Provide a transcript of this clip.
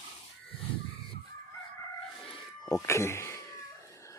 Okay.